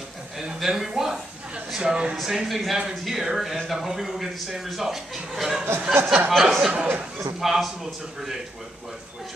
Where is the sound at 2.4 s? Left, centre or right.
Centre.